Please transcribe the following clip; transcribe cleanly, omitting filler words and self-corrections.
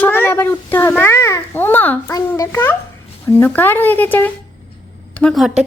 সকালে আবার উঠতে হবে। ও মা, অন্ধকার অন্ধকার হয়ে গেছে। তোমার ঘরটা।